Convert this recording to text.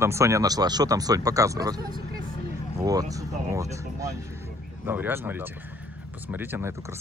Там Соня нашла. Что там, Сонь, показывай. Очень красиво. Вот, вот. Ну, реально, смотрите. Посмотрите на эту красоту.